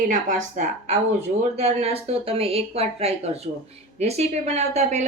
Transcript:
Pasta. આવો જોરદાર નાસ્તો તમે એકવાર ટ્રાય કરજો. રેસીપી બનાવતા પહેલાં.